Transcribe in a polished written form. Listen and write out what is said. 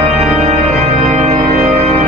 (no speech)